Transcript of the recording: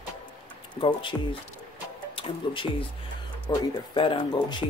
Goat cheese and blue cheese, or either feta and goat cheese.